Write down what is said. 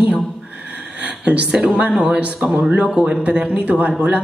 Mío. El ser humano es como un loco empedernido al volante.